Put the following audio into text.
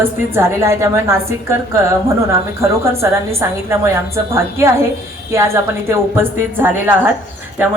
उपस्थित झालेला आहे. त्यामुळे नाशिककर म्हणून आम्ही खरोखर सरांनी सांगितल्यामुळे आमचं भाग्य आहे की आज आपण इथे उपस्थित झालेला आहात. त्यामुळे.